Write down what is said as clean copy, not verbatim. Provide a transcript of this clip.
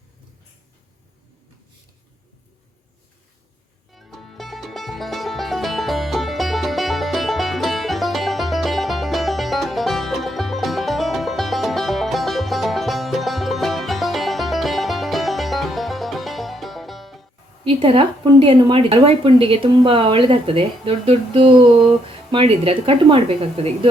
ಈ ಥರ ಪುಂಡಿಯನ್ನು ಮಾಡಿ ಅರವಾಯಿ ಪುಂಡಿಗೆ ತುಂಬ ಒಳ್ಳೆದಾಗ್ತದೆ. ದೊಡ್ಡ ದೊಡ್ಡದು ಮಾಡಿದರೆ ಅದು ಕಟ್ ಮಾಡಬೇಕಾಗ್ತದೆ. ಇದು.